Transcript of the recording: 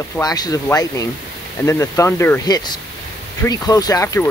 Flashes of lightning, and then the thunder hits pretty close afterwards.